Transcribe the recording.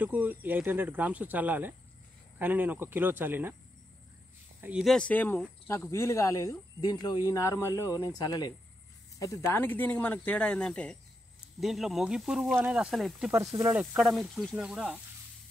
చెట్టుకు 800 గ్రామ్స్ చల్లాలి, కానీ నేను 1 కిలో చల్లిన. ఇదే సేమ్ నాకు వీలు కాలేదు, దీంట్లో ఈ నార్మల్లో నేను చల్లలేదు. అయితే దానికి దీనికి మనకు తేడా ఏంటంటే దీంట్లో మొగి పురుగు అనేది అసలు ఎట్టి పరిస్థితుల్లో ఎక్కడ మీరు చూసినా కూడా.